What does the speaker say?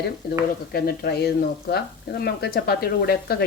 ഇതുപോലൊക്കെ ഒന്ന് ട്രൈ ചെയ്ത് നോക്കുക. ഇത് നമുക്ക് ചപ്പാത്തിയുടെ കൂടെയൊക്കെ.